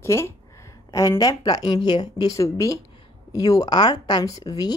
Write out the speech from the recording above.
Okay, and then plug in here. This would be UR times V.